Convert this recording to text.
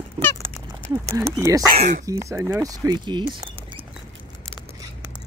Yes, Squeakies. I know Squeakies.